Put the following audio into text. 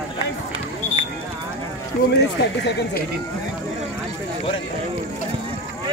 2 minutes 30 seconds.